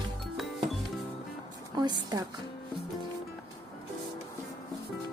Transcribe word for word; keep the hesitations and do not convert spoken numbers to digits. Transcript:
Ось так.